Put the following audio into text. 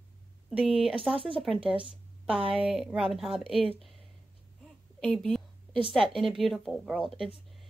The Assassin's Apprentice by Robin Hobb is set in a beautiful world. It's